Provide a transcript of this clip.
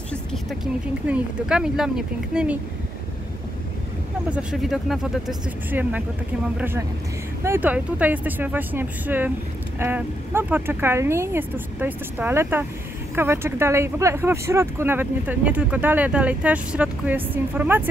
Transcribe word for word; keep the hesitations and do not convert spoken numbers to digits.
Wszystkich takimi pięknymi widokami, dla mnie pięknymi. No bo zawsze widok na wodę to jest coś przyjemnego, takie mam wrażenie. No i to, i tutaj jesteśmy właśnie przy, e, no, poczekalni, jest już, to jest też toaleta, kawałeczek dalej, w ogóle chyba w środku nawet, nie, nie tylko dalej, dalej też w środku jest informacja.